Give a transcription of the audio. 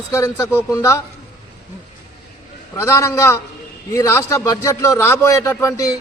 పరిష్కరించకోకుండా ప్రధానంగా ఈ రాష్ట్ర బడ్జెట్లో రాబోయేటటువంటి.